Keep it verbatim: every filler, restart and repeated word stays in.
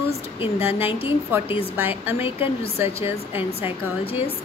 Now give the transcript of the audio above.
Used in the nineteen forties by American researchers and psychologists.